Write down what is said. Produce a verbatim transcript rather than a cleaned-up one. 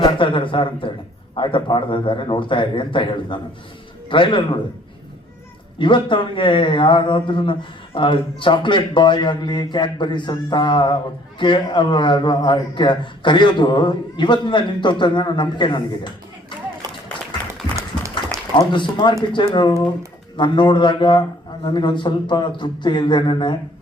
ಆಡ್ತಾ ಇದ್ದಾರೆ ಸರ್ ಅಂತ ಹೇಳಿ. ಆಯ್ತಪ್ಪ, ಆಡ್ತಾ ಇದ್ದಾರೆ, ನೋಡ್ತಾ ಇರಿ ಅಂತ ಹೇಳಿದೆ ನಾನು. ಟ್ರೈಲರ್ ನೋಡಿದೆ. ಇವತ್ತು ಅವನಿಗೆ ಯಾರಾದ್ರೂ ಚಾಕ್ಲೇಟ್ ಬಾಯ್ ಆಗಲಿ, ಕ್ಯಾಡ್ಬರೀಸ್ ಅಂತ ಕೇ ಅವ- ಅವ- ಕೆ- ಕರೆಯೋದು ಇವತ್ತಿಂದ ನಿಂತೋಗ್ತದೆ ಅನ್ನೋ ನಂಬಿಕೆ ನನಗಿದೆ. ಅವನದು ಸುಮಾರು ಪಿಕ್ಚರು ನಾನು ನೋಡಿದಾಗ ನನಗೊಂದು ಸ್ವಲ್ಪ ತೃಪ್ತಿ ಇಲ್ಲದೇನೆ.